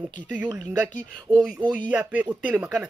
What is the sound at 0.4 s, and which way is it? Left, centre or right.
Speech, centre.